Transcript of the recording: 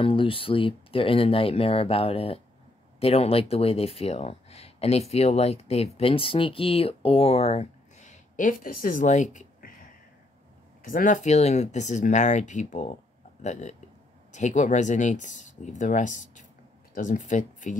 Lose sleep. They're in a nightmare about it. They don't like the way they feel. And they feel like they've been sneaky, or if this is like, because I'm not feeling that this is married people. That take what resonates, leave the rest. If it doesn't fit for